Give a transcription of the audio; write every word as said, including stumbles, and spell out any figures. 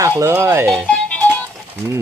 ากๆเลย อืม